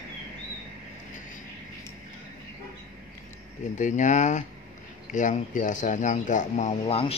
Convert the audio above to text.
Intinya yang biasanya nggak mau langsung.